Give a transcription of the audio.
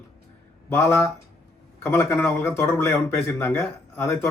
பாலா, கமலக்கண்ணன் அவங்களுக்கு தொடர்பு இல்லை அப்படின்னு பேசியிருந்தாங்க. அதை.